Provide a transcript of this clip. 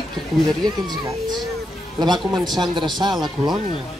Que cuidaria aquells gats. La va començar a endreçar a la colònia.